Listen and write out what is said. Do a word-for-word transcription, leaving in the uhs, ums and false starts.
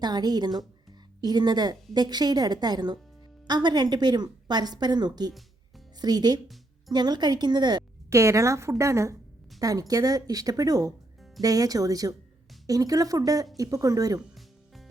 താഴെയിരുന്നു. ഇരുന്നത് ദക്ഷയുടെ അടുത്തായിരുന്നു. അവർ രണ്ടുപേരും പരസ്പരം നോക്കി. ശ്രീദേവ്, ഞങ്ങൾ കഴിക്കുന്നത് കേരള ഫുഡാണ്, തനിക്കത് ഇഷ്ടപ്പെടുവോ? ദയ ചോദിച്ചു. എനിക്കുള്ള ഫുഡ് ഇപ്പോൾ കൊണ്ടുവരും.